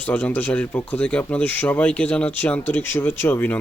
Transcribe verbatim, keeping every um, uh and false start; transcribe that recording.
অজন্তা শাড়ির পক্ষ থেকে আপনাদের সবাইকে জানাচ্ছি আন্তরিক শুভেচ্ছা, অভিনন্দন।